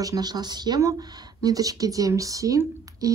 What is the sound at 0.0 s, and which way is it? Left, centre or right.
Speech, centre.